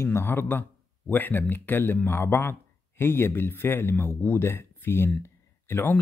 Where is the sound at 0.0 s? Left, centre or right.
Left.